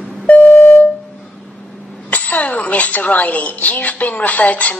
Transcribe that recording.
So, Mr. Riley, you've been referred to